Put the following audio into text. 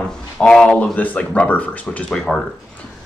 all of this like rubber first, which is way harder.